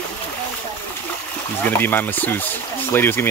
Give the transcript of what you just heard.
He's gonna be my masseuse. This lady was giving me